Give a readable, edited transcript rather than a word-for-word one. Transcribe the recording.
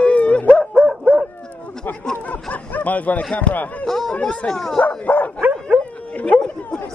Might as well a camera. Oh, wow.